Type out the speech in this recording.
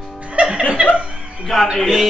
We got a